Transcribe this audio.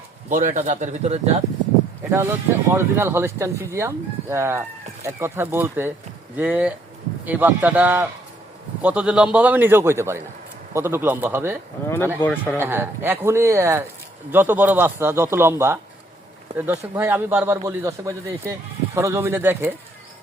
বড় একটা জাতের ভিতরে জাত। এটা হলো হচ্ছে অরিজিনাল হলস্টাইন ফ্রিজিয়ান। এক কথায় বলতে যে এই বাচ্চাটা কত যে লম্বা হবে আমি নিজেও কইতে পারি না কতটুকু লম্বা হবে। অনেক বড় সড়ো হবে। হ্যাঁ, এখনই যত বড় বাচ্চা যত লম্বা। দর্শক ভাই, আমি বারবার বলি, দর্শক ভাই যদি এসে সরজমিনে দেখে।